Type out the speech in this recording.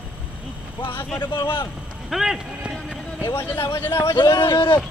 Huang, ask for the ball, Huang. Hey, watch the line, watch the line, watch the line.